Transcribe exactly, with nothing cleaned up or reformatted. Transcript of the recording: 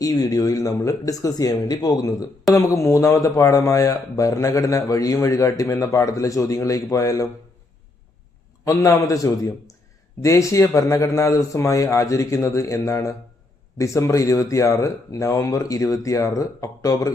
ഈ വീഡിയോയിൽ നമ്മൾ ഡിസ്കസ് ചെയ്യാൻ വേണ്ടി പോകുന്നത്. അപ്പോൾ നമുക്ക് മൂന്നാമത്തെ പാഠമായ ഭരണഘടന വഴിയും വഴികാട്ടിയും എന്ന പാഠത്തിലെ ചോദ്യങ്ങളിലേക്ക് പോയാലോ? ഒന്നാമത്തെ ചോദ്യം, ദേശീയ ഭരണഘടനാ ദിവസമായി ആചരിക്കുന്നത് എന്നാണ്? ഡിസംബർ ഇരുപത്തിയാറ്, നവംബർ ഇരുപത്തിയാറ്, ഒക്ടോബർ.